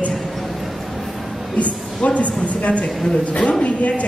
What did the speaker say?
Is what is considered technology. When we hear